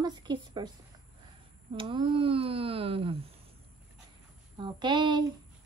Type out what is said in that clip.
Mama's kiss first. Okay.